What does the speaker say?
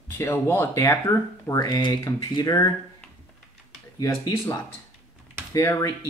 To a wall adapter or a computer USB slot. Very